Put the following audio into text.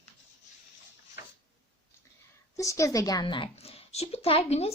Dış gezegenler. Jüpiter, Güneş